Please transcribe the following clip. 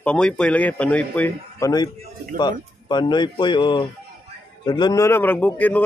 Pamuypoy lagi, panuypoy, panuypoy o. Sudlon no na, murag bukid mo.